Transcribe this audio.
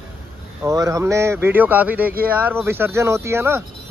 और हमने वीडियो काफ़ी देखी है यार, वो विसर्जन होती है ना।